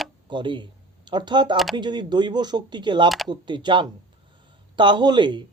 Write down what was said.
করে। অর্থাৎ আপনি যদি দৈব শক্তিকে লাভ করতে চান, তাহলে